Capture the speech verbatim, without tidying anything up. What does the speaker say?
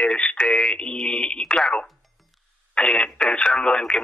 Este, y, y claro, eh, pensando en que